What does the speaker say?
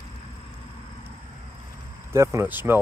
Definite smell.